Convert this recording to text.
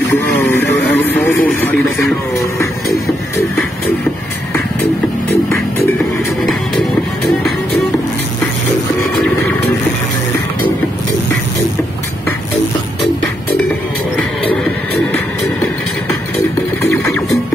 Grow. Never ever fall for a shawty that's a no.